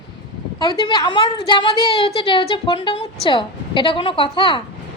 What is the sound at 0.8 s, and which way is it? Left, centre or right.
Speech, centre.